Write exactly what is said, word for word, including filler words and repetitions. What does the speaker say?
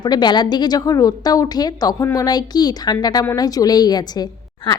তারপরে বেলার দিকে যখন রোদটা ওঠে তখন মনে হয় কি ঠান্ডাটা মনে হয় চলেই গেছে। আর।